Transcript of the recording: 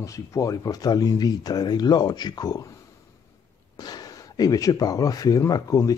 Non si può riportarlo in vita, era illogico. E invece Paolo afferma con